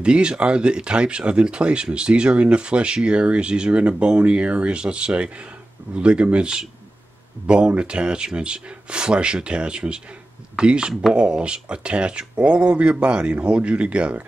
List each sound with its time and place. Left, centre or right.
0.0 s speech: centre